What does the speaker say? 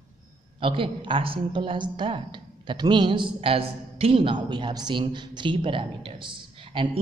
Okay, as simple as that. That means as till now we have seen three parameters, and